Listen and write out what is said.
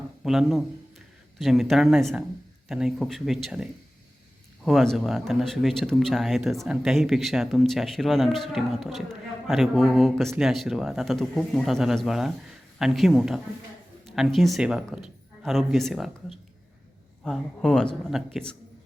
मुलांनो, तुझ्या मित्रांनाही सांग, त्यांनाही खूप शुभेच्छा दे. हो आजोबा, त्यांना शुभेच्छा तुमच्या आहेतच आणि त्याहीपेक्षा तुमचे आशीर्वाद आमच्यासाठी महत्त्वाचे आहेत. अरे हो हो, कसले आशीर्वाद? आता तू खूप मोठा झालास बाळा, आणखी मोठा हो, आणखी सेवा कर, आरोग्य सेवा कर. वा, हो आजोबा, नक्कीच.